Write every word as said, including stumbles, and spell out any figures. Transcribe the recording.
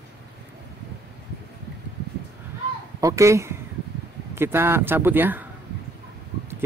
Oke, kita cabut ya.